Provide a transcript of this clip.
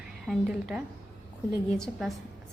হ্যান্ডেলটা খুলে গিয়েছে, প্লাস।